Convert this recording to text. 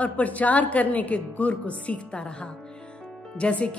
और प्रचार करने के गुर को सीखता रहा। जैसे कि।